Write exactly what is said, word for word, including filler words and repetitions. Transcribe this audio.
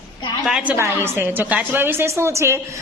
કાચબા વિશે. જો, કાચબા વિશે શું છે?